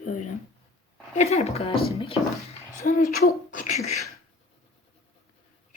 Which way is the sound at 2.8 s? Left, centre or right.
Left.